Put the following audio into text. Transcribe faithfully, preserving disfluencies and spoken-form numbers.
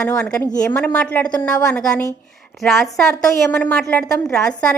అనగానే, ఏమని మాట్లాడుతున్నావు అనగానే, రాజ్ సార్తో ఏమని మాట్లాడతాం, రాజ్ సార్.